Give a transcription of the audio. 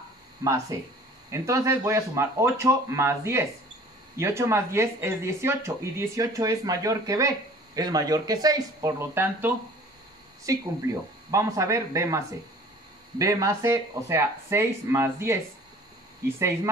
más C. Entonces voy a sumar 8 más 10. Y 8 más 10 es 18. Y 18 es mayor que B. Es mayor que 6. Por lo tanto, sí cumplió. Vamos a ver B más C. B más C, o sea, 6 más 10. Y 6 más